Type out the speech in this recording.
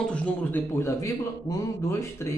Quantos números depois da vírgula? 1, 2, 3.